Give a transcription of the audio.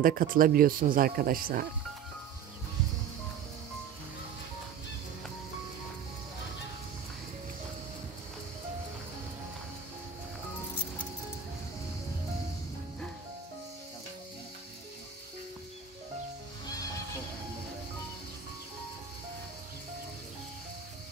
Da katılabiliyorsunuz arkadaşlar.